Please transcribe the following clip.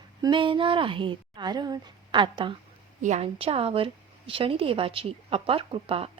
मिळणार आहेत, कारण आता यांच्यावर शनिदेवाची अपार कृपा.